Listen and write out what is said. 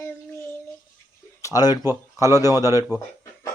అలా పెట్టుకో, కలవద్దేమో, అలా పెట్టుకో.